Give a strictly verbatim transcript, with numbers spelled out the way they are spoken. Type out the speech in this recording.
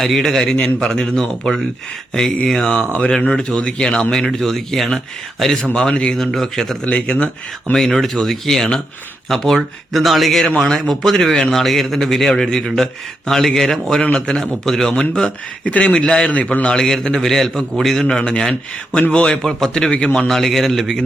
അരിയുടെ കാര്യം ഞാൻ പറഞ്ഞിരുന്നു. അപ്പോൾ ഈ, ആ, അവരെന്നോട് ചോദിക്കുകയാണ്, അമ്മ എന്നോട് ചോദിക്കുകയാണ്, അരി സംഭാവന ചെയ്യുന്നുണ്ടോ ക്ഷേത്രത്തിലേക്കെന്ന് അമ്മ എന്നോട് ചോദിക്കുകയാണ്. അപ്പോൾ ഇത് നാളികേരമാണ്, മുപ്പത് രൂപയാണ് നാളികേരത്തിന്റെ വില അവിടെ എഴുതിയിട്ടുണ്ട്. നാളികേരം ഒരെണ്ണത്തിന് മുപ്പത് രൂപ. മുൻപ് ഇത്രയും ഇല്ലായിരുന്നു. ഇപ്പോൾ നാളികേരത്തിന്റെ വില അല്പം കൂടിയതുകൊണ്ടാണ് ഞാൻ മുൻപ് പോയപ്പോൾ പത്ത് രൂപയ്ക്ക് നാളികേരം ലഭിക്കുന്നു.